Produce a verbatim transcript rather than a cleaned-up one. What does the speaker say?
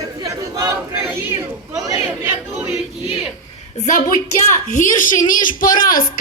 Врятував країну, коли врятують їх. Забуття гірше, ніж поразка.